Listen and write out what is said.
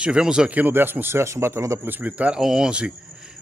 Estivemos aqui no 17º Batalhão da Polícia Militar, a 11.